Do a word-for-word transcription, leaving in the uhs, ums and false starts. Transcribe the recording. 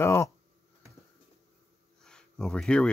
Over here we